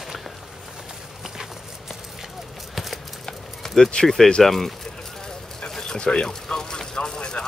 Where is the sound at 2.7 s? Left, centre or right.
Centre.